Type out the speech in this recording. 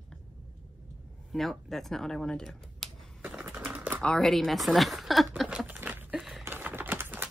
Nope, that's not what I want to do. Already messing up.